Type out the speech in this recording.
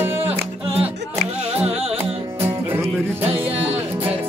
Рыжая.